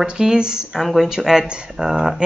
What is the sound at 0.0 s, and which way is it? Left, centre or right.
Speech, centre.